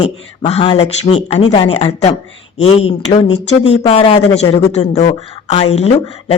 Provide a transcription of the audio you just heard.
మహాలక్ష్మి అని దాని అర్థం. ఏ ఇంట్లో నిత్య దీపారాధన జరుగుతుందో ఆ ఇల్లు.